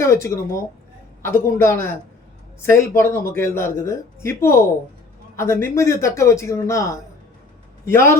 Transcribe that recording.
வச்சுக்கணுமோ அதுக்கு உண்டான செயல்பாடும் நம்ம கையில் தான் இருக்குது. இப்போது அந்த நிம்மதியை தக்க வச்சுக்கணும்னா யார்?